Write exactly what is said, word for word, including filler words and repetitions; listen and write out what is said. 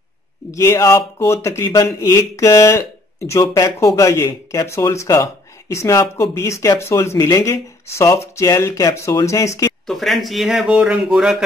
ये आपको तकरीबन एक जो पैक होगा ये कैप्सूल्स का, इसमें आपको बीस कैप्सूल्स मिलेंगे। Soft gel capsules हैं इसके। तो फ्रेंड्स, ये है वो रंगोरा।